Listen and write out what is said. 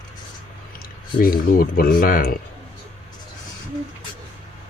วิ่งรูดบนล่าง